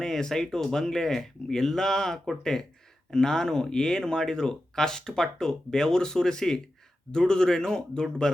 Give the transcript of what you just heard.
Site, ಬಂಗ್ಲೆ ಎಲ್ಲ ಕೊಟ್ಟೆ. ನಾನು ಏನು ಮಾಡಿದರೂ ಕಷ್ಟಪಟ್ಟು ಬೆವರು ಸುರಿಸಿ ದುಡಿದ್ರೇನು ದುಡ್ಡು.